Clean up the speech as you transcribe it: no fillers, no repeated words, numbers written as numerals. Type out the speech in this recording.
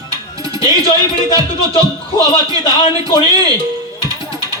এই জয়বীর তার দুটো চক্ষু আমাকে দান করে।